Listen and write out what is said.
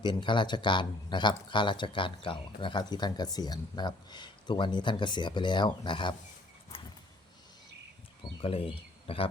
เป็นข้าราชการนะครับข้าราชการเก่านะครับ ที่ท่านเกษียณนะครับ ทุกวันนี้ท่านเกษียณไปแล้วนะครับ ผมก็เลยนะครับ